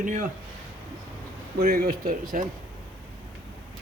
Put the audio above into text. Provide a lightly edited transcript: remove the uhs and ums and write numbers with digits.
Görünüyor. Buraya göster sen.